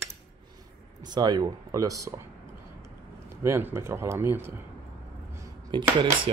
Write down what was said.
Saiu, olha só. Tá vendo como é que é o rolamento? Bem diferenciado.